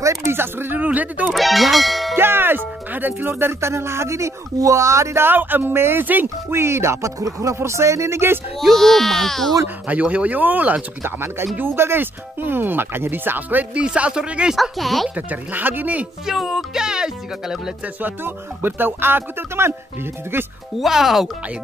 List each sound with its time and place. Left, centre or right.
0.0 s speech: right; by 1.2 s centre
1.2 s speech: centre
2.1 s speech: right
8.5 s speech: centre
9.8 s speech: centre
14.6 s speech: centre
15.0 s speech: centre
16.3 s speech: centre
17.8 s speech: right
20.7 s speech: centre